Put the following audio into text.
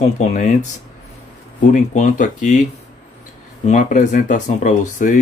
Componentes. Por enquanto aqui, uma apresentação para vocês.